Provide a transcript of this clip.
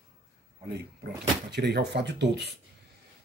Olha aí, pronto. Já tirei já o fato de todos.